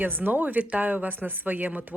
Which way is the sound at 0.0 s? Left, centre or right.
Right.